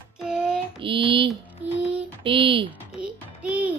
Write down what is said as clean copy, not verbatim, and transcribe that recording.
K E E T. E T.